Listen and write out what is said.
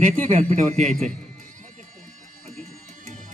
व्यासपीठावरती यायचंय.